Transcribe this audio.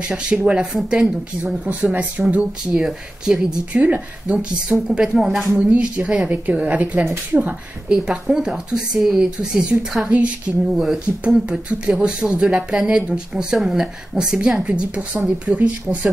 Chercher l'eau à la fontaine, donc ils ont une consommation d'eau qui est ridicule, donc ils sont complètement en harmonie, je dirais, avec la nature. Et par contre, alors tous ces ultra riches qui pompent toutes les ressources de la planète, donc qui consomment, on sait bien que 10% des plus riches consomment.